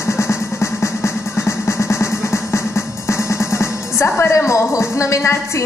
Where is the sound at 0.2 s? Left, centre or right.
Left.